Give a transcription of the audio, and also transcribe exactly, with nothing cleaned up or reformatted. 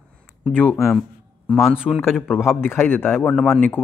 जो मानसून का जो प्रभाव दिखाई देता है वो अंडमान निकोबार।